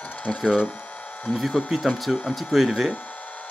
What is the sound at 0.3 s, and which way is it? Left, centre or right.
Speech, centre.